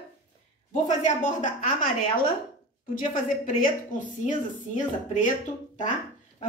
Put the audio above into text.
Vou fazer a borda amarela. Podia fazer preto com cinza, cinza, preto, tá? Mas